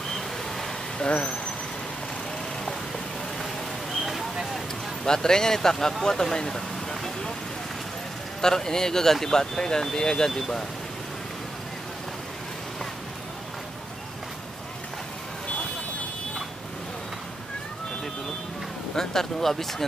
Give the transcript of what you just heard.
Baterainya nih tak nggak kuat sama ini tak. Ntar ini juga ganti baterai, ganti baterai. Ganti dulu. Nah, ntar tunggu habis.